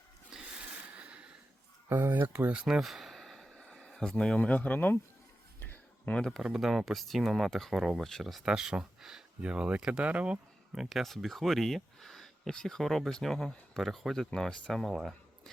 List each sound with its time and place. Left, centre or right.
0.3 s a sound: centre
1.9 s speech: right
2.5 s speech: centre
2.8 s a sound: centre
3.5 s a sound: centre
4.1 s a man's voice: centre
4.4 s speech: left
5.5 s a sound: left
6.4 s speech: centre
8.4 s speech: centre
9.4 s speech: right
10.8 s speech: centre